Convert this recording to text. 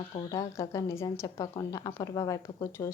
కూడా గగన్ నిజం చెప్పకుండా అపూర్వ వైపుకు.